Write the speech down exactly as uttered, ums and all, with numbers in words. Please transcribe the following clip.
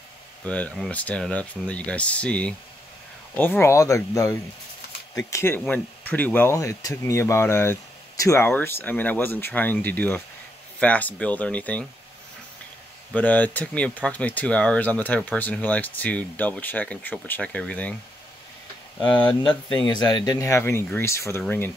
But I'm gonna stand it up so that you guys see. Overall, the, the, the kit went pretty well. It took me about uh, two hours. I mean, I wasn't trying to do a fast build or anything. But uh, it took me approximately two hours. I'm the type of person who likes to double check and triple check everything. Uh, another thing is that it didn't have any grease for the ring and